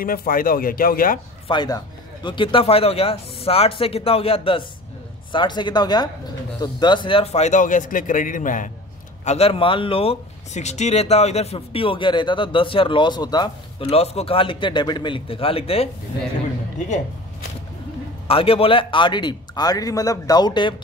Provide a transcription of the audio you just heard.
में फायदा हो गया। क्या हो गया? फायदा। तो कितना फायदा हो गया? 60 से कितना हो गया? 10। 60 से कितना हो गया? तो 10,000 फायदा हो गया, इसके लिए क्रेडिट में आया। अगर मान लो 60 रहता, इधर 50 हो गया रहता, तो 10,000 लॉस होता। तो लॉस को कहाँ लिखते? डेबिट में लिखते। कहाँ लिखते? डेबिट में। ठीक है। आगे बोला है आरडीडी। आरडीडी मतलब डाउट है।